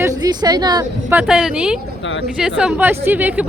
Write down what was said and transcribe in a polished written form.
Dzisiaj na patelni, gdzie są właściwie chyba